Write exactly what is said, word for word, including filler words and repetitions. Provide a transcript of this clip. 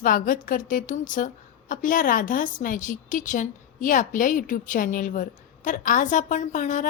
स्वागत करते तुमचं आपल्या राधास मॅजिक किचन या आपल्या यूट्यूब चॅनेलवर. तर आज आपण पाहणार.